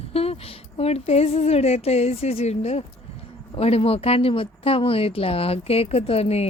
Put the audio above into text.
వాడి ఫేస్ చూడు ఎట్లా చేసేసిండు. వాడి ముఖాన్ని మొత్తం ఇట్లా కేకుతోని.